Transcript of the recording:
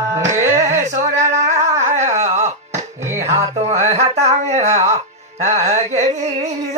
ए सोराला हातो हाता।